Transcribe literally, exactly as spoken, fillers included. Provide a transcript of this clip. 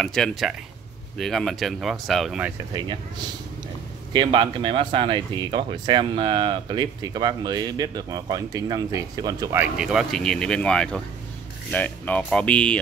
Bàn chân chạy dưới gan bàn chân, các bác sờ vào trong này sẽ thấy nhé. Khi em bán cái máy massage này thì các bác phải xem clip thì các bác mới biết được nó có những tính năng gì, chứ còn chụp ảnh thì các bác chỉ nhìn thấy bên ngoài thôi. Đấy, nó có bi.